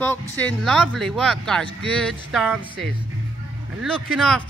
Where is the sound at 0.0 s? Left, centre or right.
Centre.